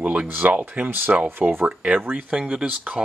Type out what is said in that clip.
Will exalt himself over everything that is called.